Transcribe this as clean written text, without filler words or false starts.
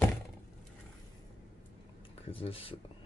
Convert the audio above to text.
崩す。